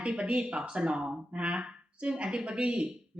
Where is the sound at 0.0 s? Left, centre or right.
Right.